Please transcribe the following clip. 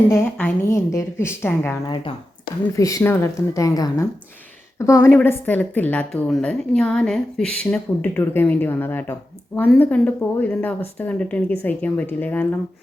എന്റെ അനിയന്റെ ഒരു ഫിഷ് ടാങ്കാണ് കേട്ടോ. അവൻ ഫിഷിനെ വളർത്തുന്ന ടാങ്കാണ്. അപ്പോൾ അവനിവിടെ സ്ഥലത്തില്ലാത്തതുകൊണ്ട് ഞാൻ ഫിഷിന് ഫുഡ് ഇട്ട് കൊടുക്കാൻ വേണ്ടി വന്നതാട്ടോ. വന്ന് കണ്ടപ്പോൾ ഇതിന്റെ അവസ്ഥ കണ്ടിട്ട് എനിക്ക് സഹിക്കാൻ പറ്റില്ല. കാരണം